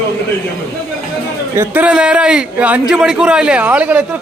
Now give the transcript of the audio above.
എത്ര നേരമായി? 5 മണിക്കൂറായില്ലേ? ആളുകൾ എത്ര.